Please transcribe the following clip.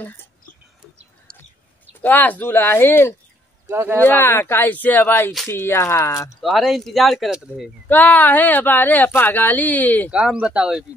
का दुल्हन या कैसे बैठी यहाँ? तोहरे इंतजार करत रहे। काहे बारे पगली? काम बताओ।